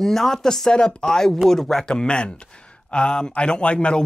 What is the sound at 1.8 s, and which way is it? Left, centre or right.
Speech, left.